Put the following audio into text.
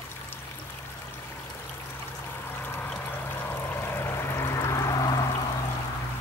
(no speech)